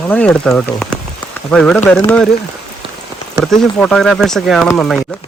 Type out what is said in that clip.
വളരെ അടുത്താണ് കേട്ടോ. അപ്പോൾ ഇവിടെ വരുന്നവർ പ്രത്യേകിച്ച് ഫോട്ടോഗ്രാഫേഴ്സൊക്കെ ആണെന്നുണ്ടെങ്കിൽ.